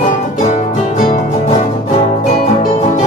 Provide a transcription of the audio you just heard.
(no speech)